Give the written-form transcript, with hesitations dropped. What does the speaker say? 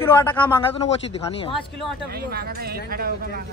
Kilo आटा कहाँ मांगा तूने, वो चीज दिखानी है। 5 किलो आटा।